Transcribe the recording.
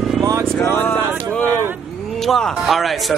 Vlog Squad. All right, so.